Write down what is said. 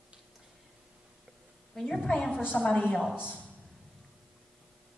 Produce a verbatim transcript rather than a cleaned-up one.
When you're praying for somebody else,